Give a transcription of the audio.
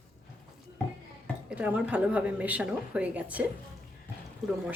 এটা আমার ভালোভাবে মেশানো হয়ে গেছে পুরো।